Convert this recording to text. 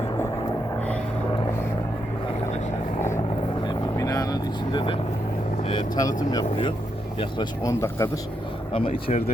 Arkadaşlar, bu binanın içinde de tanıtım yapılıyor. Yaklaşık 10 dakikadır. Ama içeride.